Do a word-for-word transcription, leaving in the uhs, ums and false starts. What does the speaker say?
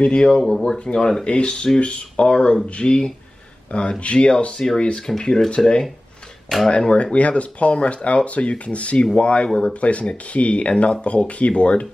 Video, we're working on an ASUS R O G uh, G L series computer today. Uh, and we're, we have this palm rest out so you can see why we're replacing a key and not the whole keyboard.